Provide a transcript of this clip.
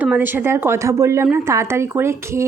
তোমাদের সাথে আর কথা বললাম না, তাড়াতাড়ি করে খেয়ে।